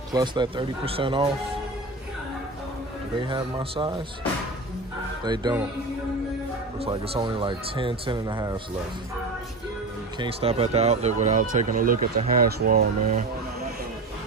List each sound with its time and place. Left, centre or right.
0.1 s speech: centre
3.2 s speech: centre
5.2 s speech: centre
6.8 s speech: centre
10.1 s speech: centre